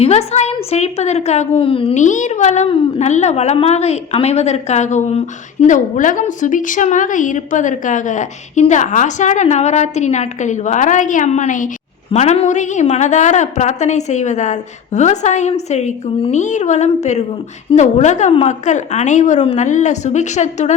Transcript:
விவசாயம் செழிப்பதற்காகவும் நீர் வளம் நல்ல வளமாக அமைவதற்காகவும் இந்த உலகம் சுபிக்ஷமாக இருப்பதற்காக இந்த ஆஷாட நவராத்திரி நாட்களில் வாராகி அம்மனை மனமுருகி மனதார பிரார்த்தனை செய்வதால் விவசாயம் செழிக்கும், நீர் வளம் பெருகும். இந்த உலக மக்கள் அனைவரும் நல்ல சுபிக்ஷத்துடன்.